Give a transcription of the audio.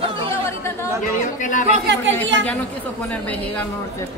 Yo digo que la Porque aquel día ya no quiso poner vejiga, mejor se